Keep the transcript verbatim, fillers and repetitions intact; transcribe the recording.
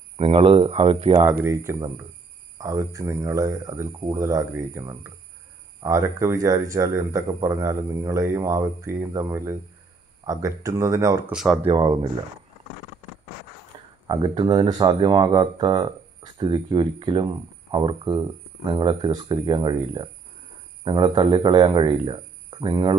നിങ്ങൾ ആ വ്യക്തിയെ ആഗ്രഹിക്കുന്നുണ്ട്, ആ വ്യക്തി നിങ്ങളെ അതിൽ കൂടുതൽ ആഗ്രഹിക്കുന്നുണ്ട്. ആരൊക്കെ വിചാരിച്ചാലും എന്തൊക്കെ പറഞ്ഞാലും നിങ്ങളെയും ആ വ്യക്തിയെയും തമ്മിൽ അകറ്റുന്നതിന് അവർക്ക് സാധ്യമാകുന്നില്ല. അകറ്റുന്നതിന് സാധ്യമാകാത്ത സ്ഥിതിക്ക് ഒരിക്കലും അവർക്ക് നിങ്ങളെ തിരസ്കരിക്കാൻ കഴിയില്ല, നിങ്ങളെ തള്ളിക്കളയാൻ കഴിയില്ല. നിങ്ങൾ.